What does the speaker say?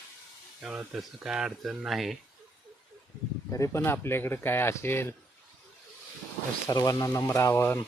त्यामुळं तसं काय अडचण नाही. तरी पण आपल्याकडे काय असेल तर सर्वांना नम्र आवाहन.